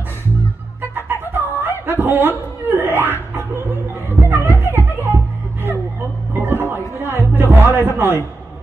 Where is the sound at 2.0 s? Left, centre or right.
Right.